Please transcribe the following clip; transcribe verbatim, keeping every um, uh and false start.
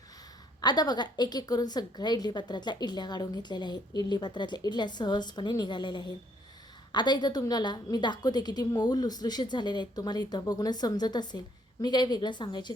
आता बघा, एक एक करून सगळ्या इडली पात्रातल्या इडल्या काढून घेतलेल्या आहेत. इडली पात्रातल्या इडल्या सहजपणे निघालेल्या आहेत. आता इथं तुम्हाला मी दाखवते किती मऊ लुसलुशीत झालेले आहेत. तुम्हाला इथं बघूनच समजत असेल, मी काही वेगळं सांगायची.